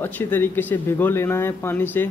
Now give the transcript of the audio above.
अच्छी तरीके से भिगो लेना है पानी से।